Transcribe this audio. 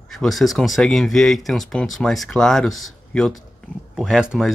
Acho que vocês conseguem ver aí que tem uns pontos mais claros e outro, o resto mais